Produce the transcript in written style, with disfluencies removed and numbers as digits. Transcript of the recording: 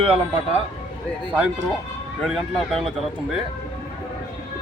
వేలం పాట సాయంత్రం 7 గంటల టైంలో జరుగుతుంది.